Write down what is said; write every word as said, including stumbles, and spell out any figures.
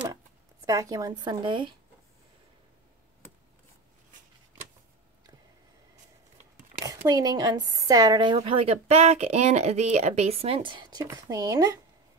Let's vacuum on Sunday. Cleaning on Saturday. We'll probably go back in the basement to clean.